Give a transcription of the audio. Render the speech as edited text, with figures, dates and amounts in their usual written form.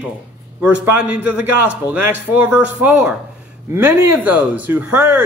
Were responding to the gospel. In Acts 4, verse 4, many of those who heard